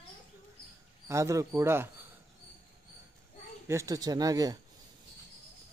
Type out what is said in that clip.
ಆದರೂ ಕೂಡ ಎಷ್ಟು ಚೆನ್ನಾಗಿ.